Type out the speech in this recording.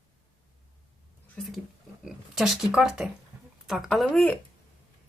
Щось такі тяжкі карти. Так, але ви.